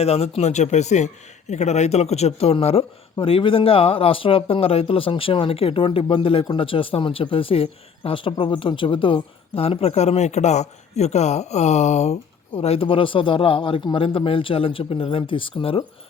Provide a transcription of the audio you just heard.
అందుతుందని చెప్పేసి ఇక్కడ రైతులకు చెప్తూ ఉన్నారు. మరి ఈ విధంగా రాష్ట్ర వ్యాప్తంగా రైతుల సంక్షేమానికి ఎటువంటి ఇబ్బంది లేకుండా చేస్తామని చెప్పేసి రాష్ట్ర ప్రభుత్వం చెబుతూ దాని ప్రకారమే ఇక్కడ ఈ యొక్క రైతు భరోసా ద్వారా వారికి మరింత మేలు చేయాలని చెప్పి నిర్ణయం తీసుకున్నారు.